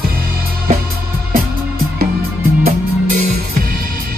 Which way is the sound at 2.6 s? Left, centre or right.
Right.